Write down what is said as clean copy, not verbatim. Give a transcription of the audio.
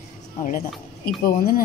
அவ்வளோதான். இப்போ வந்து நான்